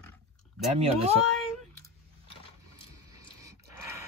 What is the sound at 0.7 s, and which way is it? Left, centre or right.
Speech, centre.